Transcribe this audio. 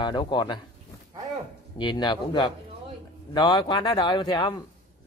Đấu cột này. Nhìn là cũng được. Rồi khoan đã, đợi thì âm.